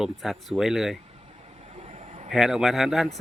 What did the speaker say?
หล่มสักสวยเลย แผนออกมาทางด้าน